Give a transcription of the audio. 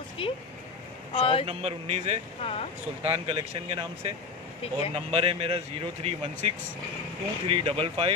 उसकी। Shop number 19 है, हाँ, सुल्तान कलेक्शन के नाम से। और नंबर है मेरा 03162355।